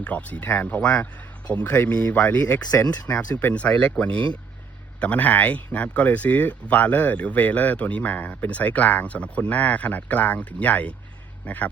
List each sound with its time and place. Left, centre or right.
0.0 s speech: centre
2.6 s speech: left
3.3 s speech: centre